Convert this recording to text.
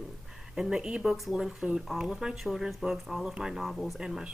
And the ebooks will include all of my children's books, all of my novels, and my